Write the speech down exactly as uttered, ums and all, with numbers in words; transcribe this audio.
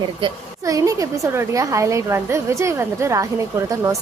இருக்கு. ஸோ இன்னைக்கு எபிசோடோடைய ஹைலைட் வந்து விஜய் வந்துட்டு ராகினி கொடுத்த நோஸ்.